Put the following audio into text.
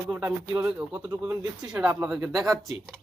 আমি কিভাবে কতটুকু দিচ্ছি সেটা আপনাদেরকে দেখাচ্ছি।